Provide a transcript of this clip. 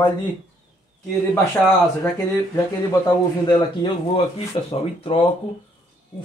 De querer baixar a asa, já querer botar o ovinho dela aqui, eu vou aqui, pessoal, e troco o